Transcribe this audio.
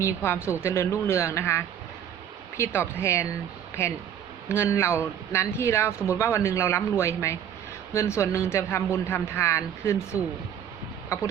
มีความสุขเจริญรุ่งเรืองนะคะ พี่ตอบแทนแผ่นเงินเหล่านั้นที่เราสมมติว่าวันหนึ่งเราร่ำรวยใช่ไหมเงินส่วนหนึ่งจะทำบุญทำทานคืนสู่ พระพุทธ